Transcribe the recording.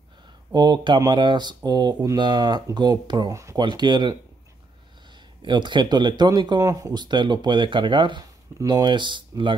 o cámaras o una GoPro. Cualquier objeto electrónico usted lo puede cargar. No es la